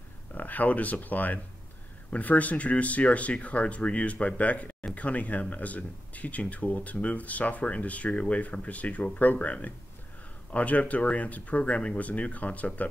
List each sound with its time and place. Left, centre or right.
0.3 s speech: left